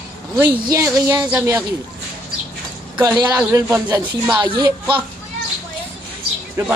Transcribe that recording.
Rien, rien, zamé arivé. Kan lèr la arivé, lo bann jenn fi marié, paf. Lo bann